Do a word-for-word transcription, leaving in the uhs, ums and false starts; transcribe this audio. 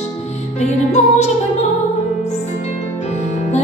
Viena mūža par maz.